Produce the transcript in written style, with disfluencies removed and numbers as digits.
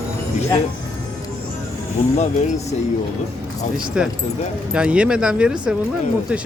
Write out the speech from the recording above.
İşte bununla verirse iyi olur. Aksi İşte. takdirde Yani yemeden verirse bunlar Evet. muhteşem.